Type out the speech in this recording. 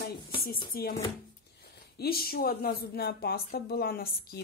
Системы. Еще одна зубная паста была на скидке.